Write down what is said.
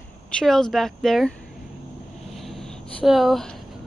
Trail's back there. So.